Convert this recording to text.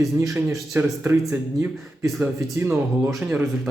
Пізніше ніж через 30 днів після офіційного оголошення результатів.